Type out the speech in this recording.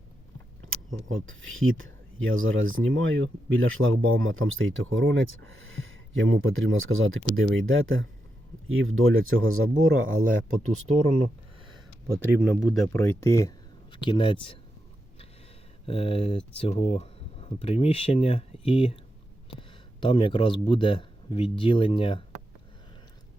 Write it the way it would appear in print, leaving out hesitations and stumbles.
От вхід я зараз знімаю біля шлагбаума, там стоїть охоронець. Йому потрібно сказати, куди ви йдете. І вдоль цього забору, але по ту сторону потрібно буде пройти в кінець цього приміщення, і там якраз буде відділення.